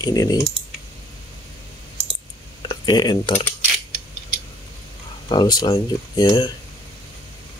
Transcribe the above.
Ini nih. Oke, enter. Lalu selanjutnya.